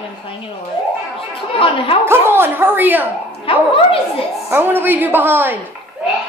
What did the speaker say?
Been playing it a lot. Come on, how Come on, hurry up! How hard is this? I want to leave you behind.